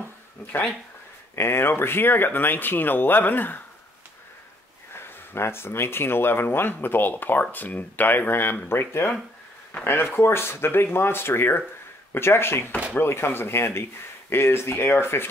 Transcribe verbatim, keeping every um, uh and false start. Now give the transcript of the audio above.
Okay, and over here I got the nineteen eleven. That's the nineteen eleven one with all the parts and diagram and breakdown. And of course, the big monster here, which actually really comes in handy, is the A R fifteen.